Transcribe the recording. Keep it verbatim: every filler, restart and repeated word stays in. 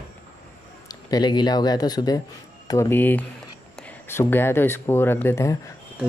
पहले गीला हो गया था सुबह, तो अभी सूख गया है, तो इसको रख देते हैं। तो।